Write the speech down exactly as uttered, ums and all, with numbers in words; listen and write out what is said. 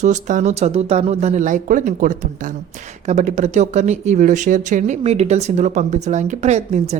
చూస్తాను, చదువుతాను, దాన్ని లైక్ కూడా నేను కొడుతుంటాను. కాబట్టి ప్రతి ఒక్కరిని ఈ వీడియో షేర్ చేయండి, మీ డీటెయిల్స్ ఇందులో పంపించడానికి ప్రయత్నించండి.